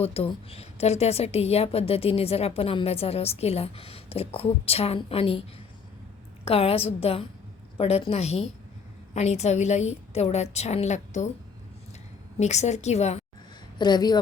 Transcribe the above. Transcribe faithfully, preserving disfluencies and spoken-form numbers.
होतो. तर त्यासाठी या पद्धतीने जर आपण आंब्याचा रस केला तर खूप छान आणि काळासुद्धा पडत नाही आणि चवीलाही तेवढा छान लागतो. मिक्सर किंवा रवी.